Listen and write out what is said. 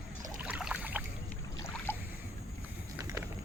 (no speech)